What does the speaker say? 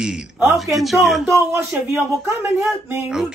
Okay, don't wash vyombo. Come and help me.